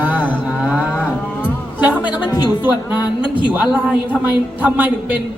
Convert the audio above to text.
แล้วทำไมต้องเป็นผิวส่วนนั้น มันผิวอะไรทำไมถึงเป็น